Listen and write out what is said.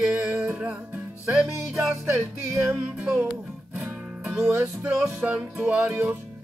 Tierra, semillas del tiempo, nuestros santuarios.